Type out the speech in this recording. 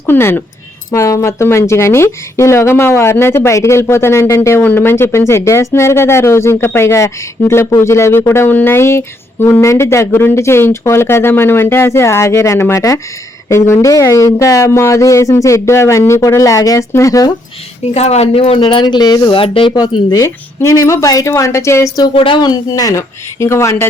చేసుకున్నాను మొత్తం మంచిగాని. ఈలోగా మా వారిని అయితే బయటికి వెళ్ళిపోతానంటే ఉండమని చెప్పిన సెట్ చేస్తున్నారు కదా ఆ రోజు. ఇంకా పైగా ఇంట్లో పూజలు అవి కూడా ఉన్నాయి, ఉండండి దగ్గరుండి చేయించుకోవాలి కదా మనం అంటే అసలు ఆగారు అనమాట. ఇదిగోండి ఇంకా మాదు వేసిన షెడ్డు అవన్నీ కూడా లాగేస్తున్నారు. ఇంకా అవన్నీ ఉండడానికి లేదు, అడ్డయిపోతుంది. నేనేమో బయట వంట చేస్తూ కూడా ఉంటున్నాను. ఇంకా వంట.